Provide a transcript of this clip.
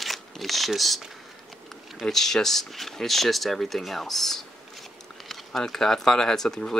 It's just everything else. I thought I had something really